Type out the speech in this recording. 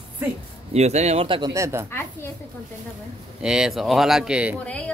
Sí. ¿Y usted, mi amor, está contenta? Ah, sí, estoy contenta, pues. Eso, ojalá que... Por ellos.